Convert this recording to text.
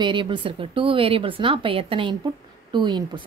Variables இருக்குது. Two வேரியபிள்ஸ்னால் அப்போ எத்தனை input? Two inputs.